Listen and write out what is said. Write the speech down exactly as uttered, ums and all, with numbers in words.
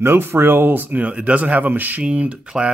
No frills, you know, it doesn't have a machined clasp.